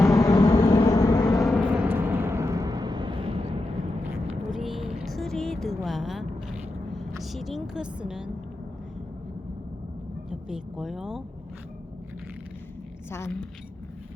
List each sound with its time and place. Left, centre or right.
0.0 s vehicle: centre
1.5 s vehicle: centre; by 3.4 s right
4.0 s vehicle: centre
10.2 s speech: centre
13.1 s a woman's voice: centre